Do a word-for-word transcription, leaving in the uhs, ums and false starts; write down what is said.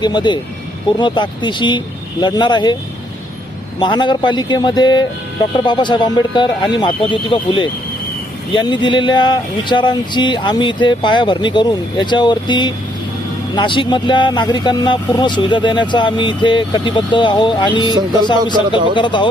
मध्ये पूर्ण ताकदीशी लढणार आहे. महानगरपालिकेमध्ये डॉक्टर बाबासाहेब आंबेडकर आणि महात्मा ज्योतिबा फुले यांनी दिलेल्या विचारांची आम्ही इथे पायाभरणी करून याच्यावरती नाशिकमधल्या नागरिकांना पूर्ण सुविधा देण्याचा आम्ही इथे कटिबद्ध आहोत आणि तसा आम्ही संकल्प करत आहोत. संकल्प करत आहोत.